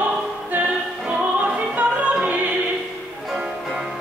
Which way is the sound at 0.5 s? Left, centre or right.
Right.